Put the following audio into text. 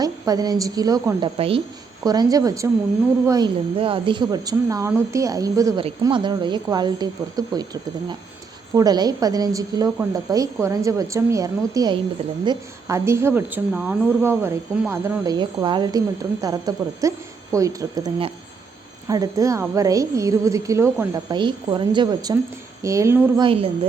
15 kilo கொண்ட by குறைஞ்சபட்சம் 300 ரூபாயிலிருந்து அதிகபட்சம் 450 வரைக்கும் அதனுடைய குவாலிட்டியை பொறுத்து போயிட்டுருக்குதுங்க. புடலை 15 கிலோ கொண்ட பை குறைஞ்சபட்சம் 250லேருந்து அதிகபட்சம் 400 ரூபா வரைக்கும் அதனுடைய குவாலிட்டி மற்றும் தரத்தை பொறுத்து போயிட்டுருக்குதுங்க. அடுத்து அவரை 20 கிலோ கொண்ட பை குறைஞ்சபட்சம் 700 ரூபாயிலேருந்து.